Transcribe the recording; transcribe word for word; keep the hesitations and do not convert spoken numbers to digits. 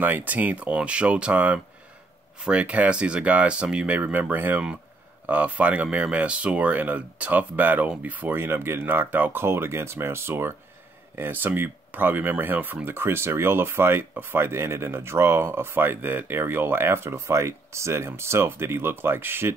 nineteenth on Showtime. Fred Cassidy's a guy, some of you may remember him uh, fighting Amir Mansour in a tough battle before he ended up getting knocked out cold against Mansour. And some of you probably remember him from the Chris Arreola fight, a fight that ended in a draw, a fight that Arreola, after the fight, said himself that he looked like shit.